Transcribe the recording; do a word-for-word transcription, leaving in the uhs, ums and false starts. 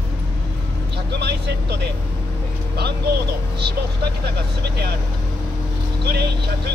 ひゃくまいセットで番号の下に桁がすべてある福連ひゃく。